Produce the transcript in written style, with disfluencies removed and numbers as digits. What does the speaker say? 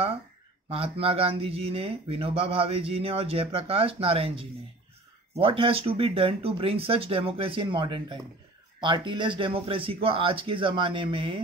महात्मा गांधी जी ने, विनोबा भावे जी ने और जयप्रकाश नारायण जी ने। What has to be done to bring such democracy in modern time? Partyless democracy को आज के ज़माने में